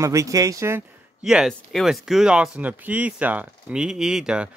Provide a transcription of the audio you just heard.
Vacation? Yes, it was good also the pizza. Me either.